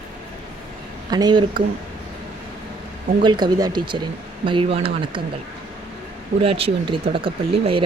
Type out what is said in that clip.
அனைவருக்கும் உங்கள் கவிதா டீச்சரின் மகிழ்வான வணக்கங்கள். ஊராட்சி ஒன்றிய தொடக்கப்பள்ளி.